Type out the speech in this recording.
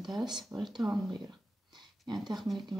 0 tamamlayırıq. Yəni təxmini.